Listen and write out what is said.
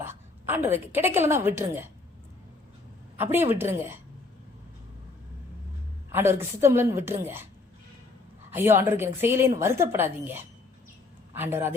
ஆண்டவருக்கு கிடைக்கலன்னா விட்டுருங்க, அப்படியே விட்டுருங்க. ஆண்டவருக்கு சித்தம் இல்லைன்னு விட்டுருங்க. ஐயோ ஆண்டவருக்கு எனக்கு செய்யலேன்னு வருத்தப்படாதீங்க. ஆண்டவர் அதை